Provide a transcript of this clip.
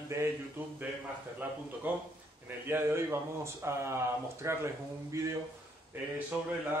De YouTube de masterlab.com. En el día de hoy vamos a mostrarles un video sobre la